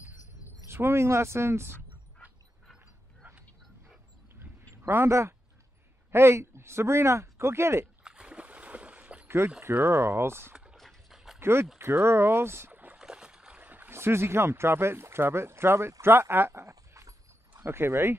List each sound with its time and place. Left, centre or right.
0.7 s speech: right
4.8 s speech: right
8.0 s boat: centre
9.6 s speech: right
10.5 s a sound: centre
10.8 s dog: centre
11.3 s a sound: right
11.8 s speech: right
12.7 s rowboat: right
13.0 s boat: centre
13.6 s a sound: right
13.9 s speech: right
17.6 s speech: right